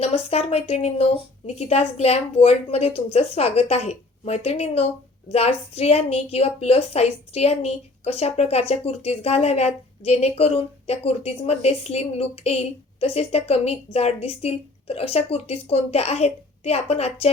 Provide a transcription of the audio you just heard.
नमस्कार मैत्रिणींनो, निकिताज ग्लॅम वर्ल्डमध्ये तुमचं स्वागत आहे. मैत्रिणींनो, जाड स्त्रियांनी किंवा प्लस साईज स्त्रियांनी कशा प्रकारच्या कुर्तीज घालाव्यात जेणेकरून त्या कुर्तीजमध्ये स्लिम लुक येईल, तसेच त्या कमी जाड दिसतील, तर अशा कुर्तीज कोणत्या आहेत ते आपण आजच्या